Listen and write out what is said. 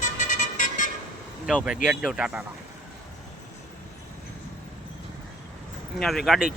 જો ભાઈ, ગેટ જો ટાટાનો. અહીંયાથી ગાડી.